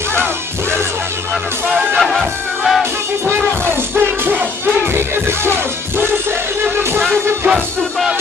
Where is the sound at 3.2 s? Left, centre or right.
Right.